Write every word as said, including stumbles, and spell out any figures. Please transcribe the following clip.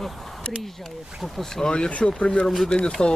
Приїжджає тако посидіти. А якщо, приміром, людині стало